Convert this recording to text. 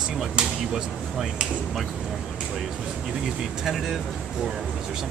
Seemed like maybe he wasn't playing like Michael normally plays. Do you think he's being tentative, or was there something?